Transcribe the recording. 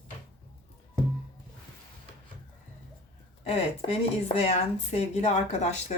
Evet, beni izleyen sevgili arkadaşlarım.